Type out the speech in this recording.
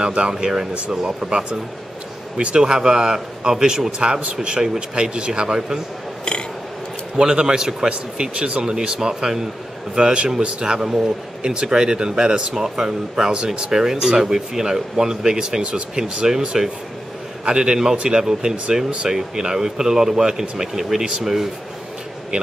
Now down here in this little Opera button. We still have our visual tabs, which show you which pages you have open. One of the most requested features on the new smartphone version was to have a more integrated and better smartphone browsing experience. So we've, one of the biggest things was pinch zoom. So we've added in multi-level pinch zoom. So, we've put a lot of work into making it really smooth.